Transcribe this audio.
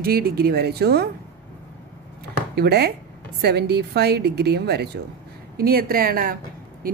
Degree വരച്ചു. ഇവിടെ 75 ഡിഗ്രിയും വരച്ചു. ഇനി എത്രയാണ്?